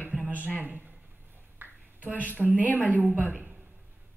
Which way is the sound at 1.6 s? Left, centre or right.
Right.